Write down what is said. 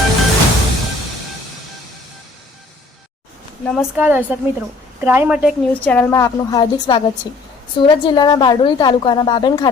નમસ્કાર દર્શક મિત્રો, crime attack news ચેનલમાં આપનું હાર્દિક સ્વાગત છે. સુરત જિલ્લાના બારડોલી તાલુકાના બાબેન ખાતે.